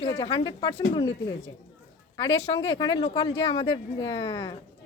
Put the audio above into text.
হয়েছে, 100% দুর্নীতি হয়েছে। আর এর সঙ্গে এখানে লোকাল যে আমাদের।